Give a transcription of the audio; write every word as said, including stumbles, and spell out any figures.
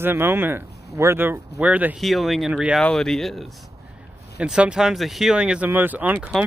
Moment where the where the healing in reality is. And sometimes the healing is the most uncomfortable.